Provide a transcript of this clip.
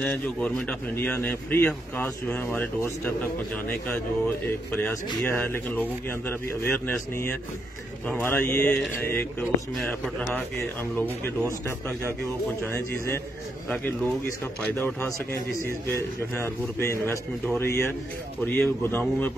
जो government of India ने free of cost जो है हमारे डोर स्टेप तक पहुंचाने का जो एक प्रयास किया है, लेकिन लोगों के अंदर अभी अवेयरनेस नहीं है। तो हमारा ये एक उसमें एफर्ट रहा कि हम लोगों के डोर स्टेप तक जाके वो पहुंचाएं चीज़ें, ताकि लोग इसका फ़ायदा उठा सकें जिस चीज़ पे जो है अरबों रुपए इन्वेस्टमेंट हो रही है और ये गोदामों में।